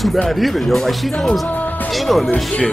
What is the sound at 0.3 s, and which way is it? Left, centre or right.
Speech, centre.